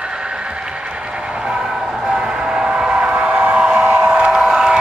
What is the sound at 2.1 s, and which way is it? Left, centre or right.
Train, right.